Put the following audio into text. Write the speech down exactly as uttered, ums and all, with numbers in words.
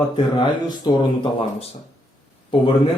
Латеральну сторону таламуса. Повернемо.